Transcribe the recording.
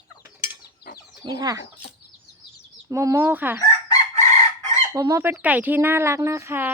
นี่ค่ะ โมโม่ค่ะ โมโม่เป็นไก่ที่น่ารักนะคะ